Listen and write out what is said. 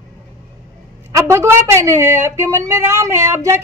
आप भगवा पहने हैं, आपके मन में राम है, आप जाके।